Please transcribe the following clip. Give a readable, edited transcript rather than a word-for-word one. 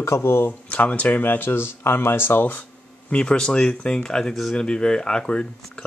A couple commentary matches on myself. Me personally, I think this is going to be very awkward.